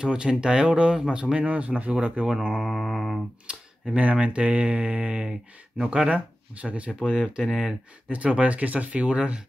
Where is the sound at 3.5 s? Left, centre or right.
Right.